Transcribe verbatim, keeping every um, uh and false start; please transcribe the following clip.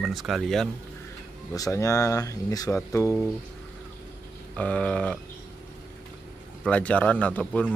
Sekalian, bahwasanya ini suatu eh, pelajaran ataupun.